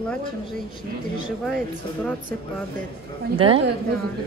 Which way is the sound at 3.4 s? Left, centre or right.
Centre.